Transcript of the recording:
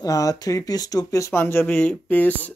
3 piece 2 piece panjabi piece.